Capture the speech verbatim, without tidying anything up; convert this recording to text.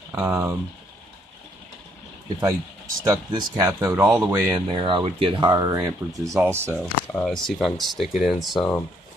Um, if I stuck this cathode all the way in there, I would get higher amperages also. Uh, let's see if I can stick it in some.